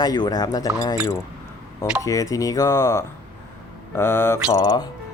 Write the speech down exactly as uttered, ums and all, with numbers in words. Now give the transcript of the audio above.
ายอยู่นะครับ น่าจะง่ายอยู่ โอเค ทีนี้ก็ เอ่อ ขอ